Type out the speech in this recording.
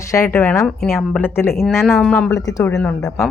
ഫ്രഷായിട്ട് വേണം ഇനി അമ്പലത്തിൽ. ഇന്ന് തന്നെ നമ്മൾ അമ്പലത്തിൽ തൊഴുന്നുണ്ട്. അപ്പം.